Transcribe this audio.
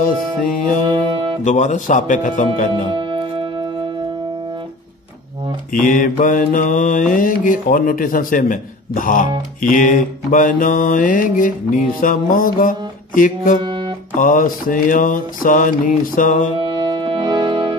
आसियां, दोबारा सा पे खत्म करना। ये बनाएंगे, और नोटेशन सेम है, धा ये बनाएंगे नी सा मागा एक आसियां सा नी सा।